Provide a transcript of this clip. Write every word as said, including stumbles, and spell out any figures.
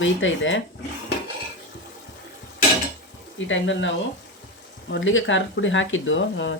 ಬೇಯ್ತಾ ಇದೆ. ಈ ಟೈಮ್ನಲ್ಲಿ ನಾವು ಮೊದಲಿಗೆ ಖಾರದ ಪುಡಿ ಹಾಕಿದ್ದು.